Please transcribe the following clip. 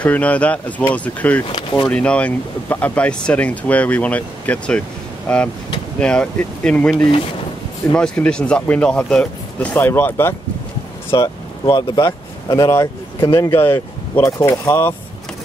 Crew know that, as well as the crew already knowing a base setting to where we want to get to. Now, in windy, in most conditions upwind, I'll have the stay right back, so right at the back, and then I can then go what I call half.